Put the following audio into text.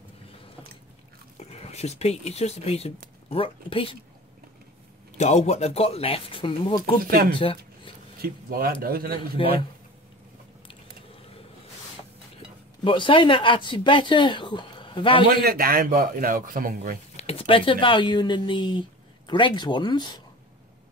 It's just a piece of dough what they've got left from a good pizza. Cheap roll out dough, isn't it? You can buy. But saying that, that's better value. I'm running it down, but you know, because I'm hungry. It's better value than the Greggs ones.